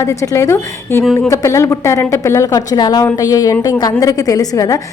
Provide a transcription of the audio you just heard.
సంపాదించట్లేదు. ఇంకా పిల్లలు పుట్టారంటే పిల్లల ఖర్చులు ఎలా ఉంటాయో ఏంటో ఇంకా అందరికీ తెలుసు కదా.